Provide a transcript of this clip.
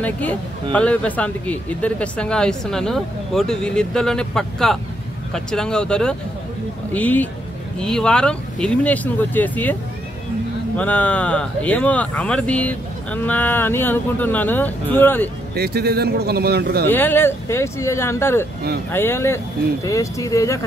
అన్నకి, పల్లవి ప్రశాంత్కి ఇద్దరు ఖచ్చితంగా ఇస్తున్నాను ఓటు. వీళ్ళిద్దరిలోనే పక్కా ఖచ్చితంగా అవుతారు. ఈ వారం ఎలిమినేషన్కి వచ్చేసి మన ఏమో అమర్దీప్ అన్న అని అనుకుంటున్నాను, చూడాలి. టేస్టీ తేజ అని కూడా కొంతమంది అంటారు కదా. ఏం లేదు, టేస్టీ తేజ అంటారు, ఏం లేదు, టేస్టీ తేజ.